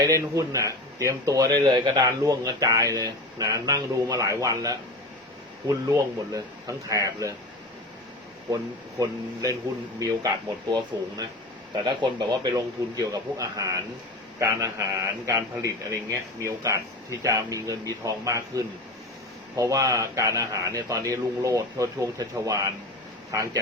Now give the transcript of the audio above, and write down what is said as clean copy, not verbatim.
เล่นหุ้นน่ะ เตรียมตัวได้เลยกระดานร่วงกระจายเลยนะนั่งดูมาหลายวันแล้ว หุ้นร่วงหมดเลย ทั้งแถบเลย คนเล่นหุ้นมีโอกาสหมดตัวสูงนะแต่ถ้าคนแบบว่าไปลงทุนเกี่ยวกับพวกอาหาร การอาหารการผลิตอะไรเงี้ยมีโอกาสที่จะมีเงินมีทองมากขึ้น เพราะว่าการอาหารเนี่ยตอนนี้รุ่งโรจน์ช่วงชัชวาลทาง